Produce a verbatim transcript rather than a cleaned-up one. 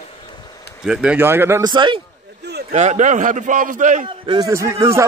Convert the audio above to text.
Yeah, y'all ain't got nothing to say? God damn, happy Father's Day. This, this, this is how.